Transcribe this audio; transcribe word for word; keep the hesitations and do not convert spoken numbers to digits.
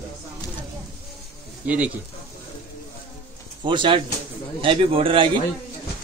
ये देखिए, four side heavy border आएगी।